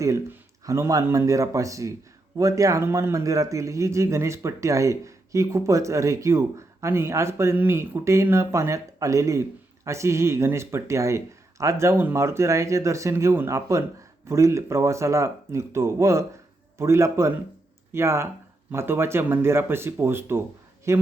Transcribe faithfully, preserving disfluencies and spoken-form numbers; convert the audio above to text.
हनुमान मंदिरापाशी व त्या हनुमान मंदिरातील ही जी गणेशपट्टी आहे ही खूपच रेखीव आणि आजपर्यंत मी कुठेही न पाहण्यात आलेली अशी ही गणेशपट्टी आहे. आज जाऊन मारुतीरायाचे दर्शन घेऊन आपण पुढील प्रवासाला निघतो व पुढील आपण या म्हातोबाच्या मंदिरापाशी पोहोचतो. हे.